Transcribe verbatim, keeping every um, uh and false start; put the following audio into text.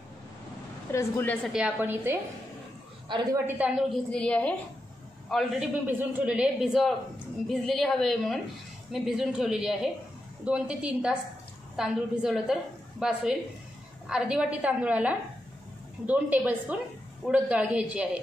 रसगुल्ल्यासाठी आपण इथे अर्धी वाटी तांदूळ घेतलेली आहे. ऑलरेडी मी भिजून ठेवलेली आहे, भिजव भिजलेली हवे आहे म्हणून मी भिजून ठेवलेली आहे. दोन ते तीन तास तांदूळ भिजवलं तर बास होईल. अर्धी वाटी तांदूळाला दोन टेबलस्पून उडद डाळ घ्यायची आहे.